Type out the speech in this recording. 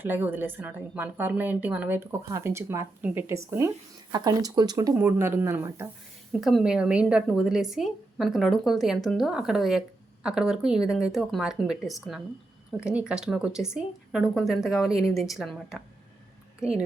అట్లాగే వదిలేసాను అనమాట. ఇంక మన ఫార్ములా ఏంటి, మన వైపుకి ఒక half inch marking పెట్టేసుకుని అక్కడి నుంచి కొలుచుకుంటే 3.5 ఉందనమాట. ఇంకా మెయిన్ డాట్ని వదిలేసి మనకు నడుము కొలత ఎంత ఉందో అక్కడ వరకు ఈ విధంగా అయితే ఒక మార్కింగ్ పెట్టేసుకున్నాను. ఓకేనా. ఈ కస్టమర్కి వచ్చేసి నడుము కొలత ఎంత కావాలి, 8 ఇంచులు అనమాట. ఓకే.